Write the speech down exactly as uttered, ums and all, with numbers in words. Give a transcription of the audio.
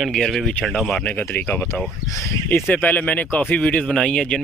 Gear में भी छंडा मारने का तरीका बताओ। इससे पहले मैंने काफ़ी वीडियोस बनाई हैं जिन।